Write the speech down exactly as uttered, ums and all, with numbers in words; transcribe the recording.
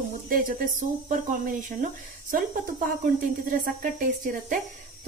ಮುದ್ದೆ ಜೊತೆ super combination. ಸ್ವಲ್ಪ ತುಪ್ಪ ಹಾಕೊಂಡು ತಿಂತಿದ್ರೆ ಸಖತ್ ಟೇಸ್ಟ್ ಇರುತ್ತೆ.